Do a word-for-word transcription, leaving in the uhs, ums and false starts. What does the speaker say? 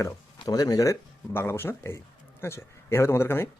নাও তোমাদের মেজরের বাংলা প্রশ্ন এই, ঠিক আছে? এভাবে তোমাদেরকে আমি।